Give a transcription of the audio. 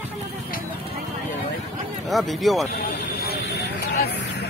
হ্যাঁ, ভিডিও।